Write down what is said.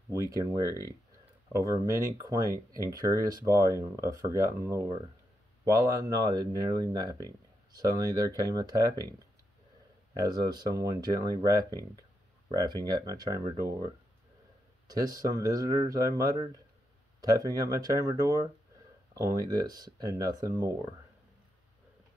weak and weary, over many quaint and curious volume of forgotten lore. While I nodded, nearly napping, suddenly there came a tapping, as of some one gently rapping, rapping at my chamber door. "'Tis some visitors," I muttered, tapping at my chamber door. Only this and nothing more.